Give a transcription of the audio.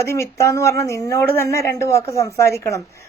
മിത്ത എന്ന് പറഞ്ഞാൽ നിന്നോട് തന്നെ രണ്ട് വാക്ക് സംസാരിക്കണം.